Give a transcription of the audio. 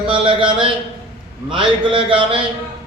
MLA కానీ నాయకులే కానీ.